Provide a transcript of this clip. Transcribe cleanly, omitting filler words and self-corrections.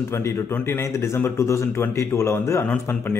22, 29th December 2022 வந்து announcement பண்ணி.